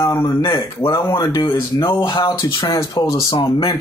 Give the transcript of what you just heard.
On the neck. What I want to do is know how to transpose a song mentally.